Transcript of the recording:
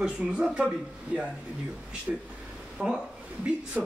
Sunuza tabii yani diyor. İşte ama bir